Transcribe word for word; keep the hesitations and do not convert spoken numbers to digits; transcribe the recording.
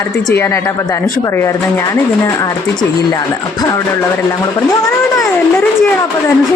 ആരതി ചെയ്യാനായിട്ട്. അപ്പോൾ ധനുഷ് പറയുമായിരുന്നു, ഞാനിതിന് ആരതി ചെയ്യില്ല എന്ന്. അപ്പോൾ അവിടെ ഉള്ളവരെല്ലാം കൂടെ പറഞ്ഞു, അങ്ങനെ വേണ്ട, എല്ലാവരും ചെയ്യണം. അപ്പോൾ ധനുഷ്.